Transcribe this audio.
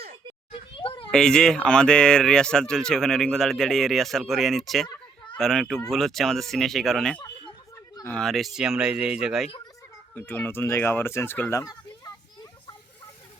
এই যে আমাদের রিহার্সাল চলছে, ওখানে রিঙ্কু দাঁড়িয়ে দাঁড়িয়ে রিহার্সাল করিয়ে নিচ্ছে, কারণ একটু ভুল হচ্ছে আমাদের সিনে, সেই কারণে। আর এসছি আমরা এই যে এই জায়গায়, একটু নতুন জায়গা আবারও চেঞ্জ করলাম।